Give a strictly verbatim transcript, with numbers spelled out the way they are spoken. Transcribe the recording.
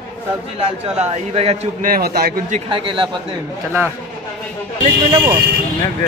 सब्जी लाल चला ई भैया चुप नहीं होता है, कुछ खाए के ला पते नहीं। चला कॉलेज में लेबो।